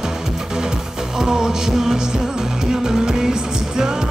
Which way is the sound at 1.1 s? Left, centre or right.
Centre.